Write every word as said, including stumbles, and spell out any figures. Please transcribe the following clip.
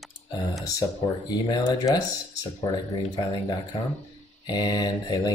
uh, a support email address, support at green filing dot com, and a link.